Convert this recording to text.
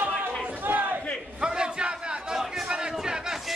Come on, jab out. Don't give it a jab. That's it.